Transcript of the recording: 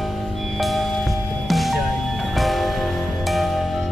(no speech)